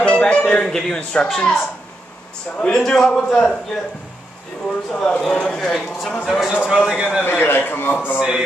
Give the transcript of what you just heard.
Go back there and give you instructions? We didn't do How With That yet. Someone's just totally gonna Figured I'd come up. Say.